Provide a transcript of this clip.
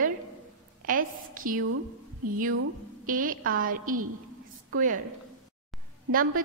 S-Q-U-A-R-E, square. Number